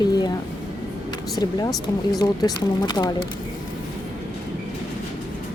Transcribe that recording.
Є в сріблястому і золотистому металі.